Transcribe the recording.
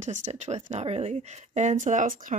To stitch with, not really. And so that was